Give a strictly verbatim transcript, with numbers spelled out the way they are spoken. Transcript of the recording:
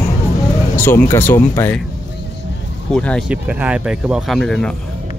สมกับสมไป ผู้ถ่ายคลิปก็ถ่ายไปคือเบาคำนี่แหละเนาะ.